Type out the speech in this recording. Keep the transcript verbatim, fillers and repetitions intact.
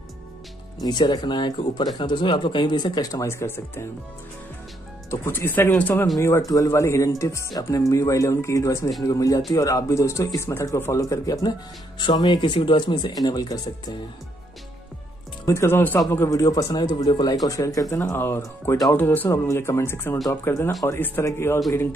नीचे रखना है कि ऊपर रखना है दोस्तों, आप लोग कहीं भी इसे कस्टमाइज कर सकते हैं। तो कुछ इस तरह के दोस्तों हमें M I U I twelve वाली हिडन टिप्स अपने M I U I eleven की डिवाइस में देखने को मिल जाती है और आप भी दोस्तों इस मेथड को फॉलो करके अपने Xiaomi या किसी भी डिवाइस में इसे एनेबल कर सकते हैं। उम्मीद करता हूँ दोस्तों आप लोगों को वीडियो पसंद आए तो वीडियो को लाइक और शेयर कर देना, और कोई डाउट हो दोस्तों आप लोग मुझे कमेंट सेक्शन में ड्रॉप कर देना। और इस तरह की और भी हिडन।